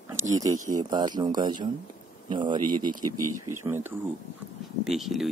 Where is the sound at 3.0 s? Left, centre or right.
Right.